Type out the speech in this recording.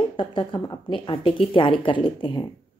तब तक हम अपने आटे की तैयारी कर लेते हैं।